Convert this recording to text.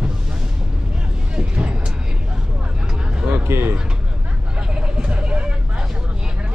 Oke.